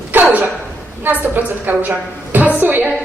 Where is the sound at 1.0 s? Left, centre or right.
Right.